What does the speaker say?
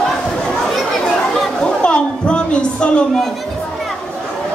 Ukpong Promise Solomon.